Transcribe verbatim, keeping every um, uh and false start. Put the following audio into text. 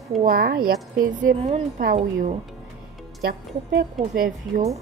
Pwa, y ap peze moun pa ou yo. Y ap koupe kou vèv yo.